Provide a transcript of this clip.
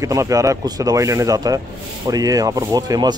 कितना प्यारा है, खुद से दवाई लेने जाता है। और ये यहाँ पर बहुत फेमस।